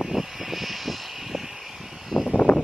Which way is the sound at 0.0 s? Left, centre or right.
Centre.